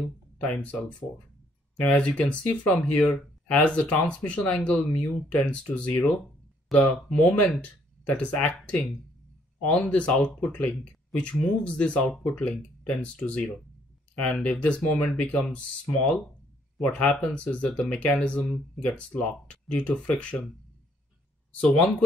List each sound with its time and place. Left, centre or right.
0.4 s speech: left
6.7 s speech: centre
7.1 s speech: left
21.5 s speech: centre